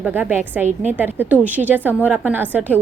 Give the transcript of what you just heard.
बघा बॅक साईडने. तर तुळशीच्या समोर आपण असं ठेवू.